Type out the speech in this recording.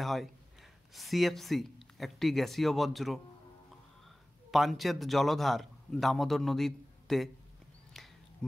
হয়। সিএফসি একটি গ্যাসীয় বর্জ্য। পাঞ্চেত জলাধার দামোদর নদীতে।